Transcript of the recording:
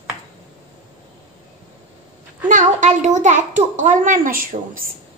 Now I'll do that to all my mushrooms.